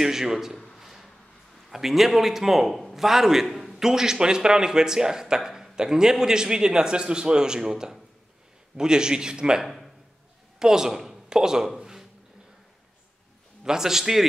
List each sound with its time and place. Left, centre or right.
0.0 s a man's voice: centre
0.7 s a sound: centre
1.7 s a man's voice: centre
10.6 s speech: centre
11.8 s a sound: centre
13.7 s a man's voice: centre